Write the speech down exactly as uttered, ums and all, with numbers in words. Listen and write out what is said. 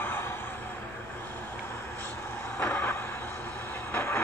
(no speech)